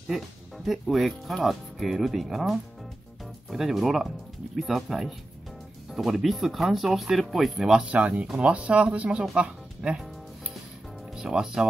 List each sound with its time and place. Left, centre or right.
0.7 s speech: centre
7.9 s speech: right
11.1 s speech: centre